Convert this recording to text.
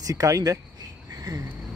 Se caindo, é?